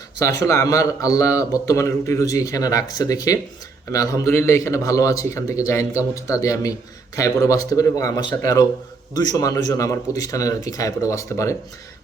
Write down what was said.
So আসলে আমার আল্লাহ বর্তমানে রুটি রুজি এখানে রাখছে দেখে আমি আলহামদুলিল্লাহ এখানে ভালো আছি। এখান থেকে যা ইনকাম হচ্ছে তা দিয়ে আমি খায় পরে বাঁচতে পারি এবং আমার সাথে আরও 200 মানুষজন আমার প্রতিষ্ঠানের আর কি খায় পরে বাঁচতে পারে।